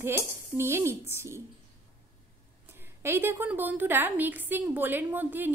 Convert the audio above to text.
নিয়ে নিচ্ছি। এই দেখুন বন্ধুরা, মিক্সিং বোলের মধ্যে।